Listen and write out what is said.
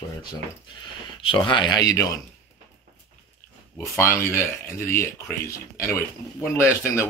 Etc. So hi, how you doing? We're finally there. End of the year, crazy. Anyway, one last thing that